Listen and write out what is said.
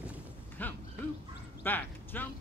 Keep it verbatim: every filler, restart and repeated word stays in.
Come, hoop, back, jump.